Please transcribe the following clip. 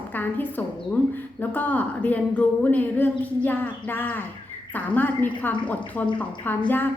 การณ์ที่สูง แล้วก็เรียนรู้ในเรื่องที่ยากได้ สามารถมีความอดทนต่อความยาก